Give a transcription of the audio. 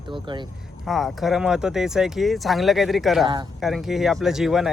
कळेल. हां, खरं महत्त्व तेच आहे की चांगलं काहीतरी करा, कारण की हे आपलं जीवन आहे.